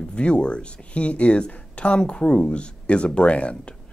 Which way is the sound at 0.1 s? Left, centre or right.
Left.